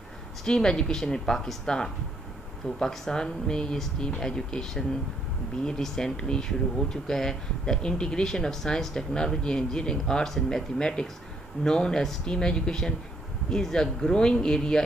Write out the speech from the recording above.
STEAM education in Pakistan, तो पाकिस्तान में ये स्टीम एजुकेशन भी रिसेंटली शुरू हो चुका है। The integration of science, technology, engineering, arts and mathematics known as STEAM education is a growing area.